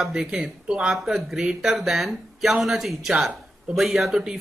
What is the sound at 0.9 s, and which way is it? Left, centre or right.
Speech, centre.